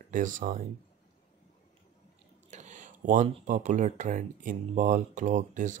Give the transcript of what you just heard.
design. One popular trend in ball clock design.